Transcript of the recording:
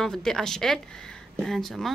في DHL. هانتوما.